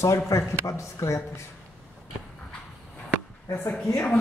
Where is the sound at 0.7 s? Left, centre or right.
Left.